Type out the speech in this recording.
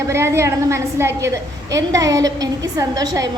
നിരപരാധിയാണെന്ന് മനസ്സിലാക്കിയത്. എന്തായാലും എനിക്ക് സന്തോഷമായി.